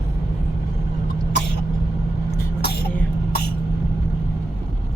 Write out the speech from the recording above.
So, ayan.